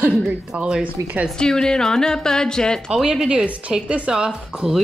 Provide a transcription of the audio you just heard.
$100 because doing it on a budget. All we have to do is take this off, glue